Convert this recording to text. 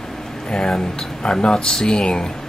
And I'm not seeing